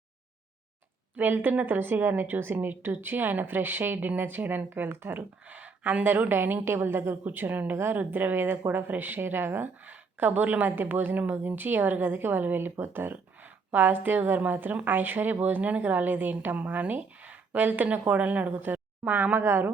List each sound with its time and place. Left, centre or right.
1.1 s a woman's voice: right